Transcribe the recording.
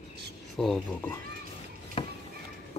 Слава Богу.